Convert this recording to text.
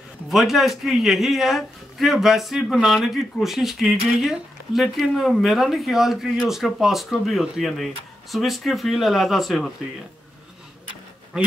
वजह इसकी यही है कि वैसी बनाने की कोशिश की गई है, लेकिन मेरा नहीं ख्याल कि ये उसके पास को भी होती है, नहीं, स्विस की फील अलहदा से होती है।